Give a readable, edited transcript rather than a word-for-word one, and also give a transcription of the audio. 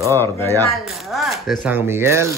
De allá. Salvador. De San Miguel.